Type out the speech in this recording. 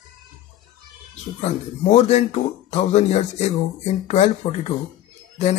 Sukranti. More than 2000 years ago, in 1242, then.